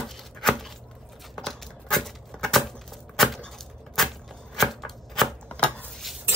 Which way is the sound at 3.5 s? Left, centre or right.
Centre.